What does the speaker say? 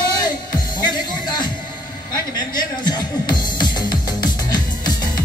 Một vé của ta bán giùm em vé nữa sao?